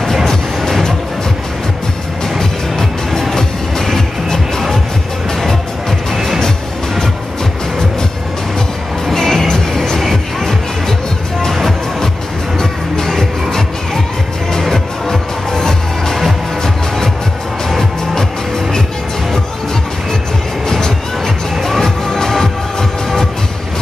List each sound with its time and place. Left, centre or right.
0.0 s music: centre
3.3 s music: centre
9.0 s music: centre
12.5 s music: centre
14.7 s music: centre
20.6 s music: centre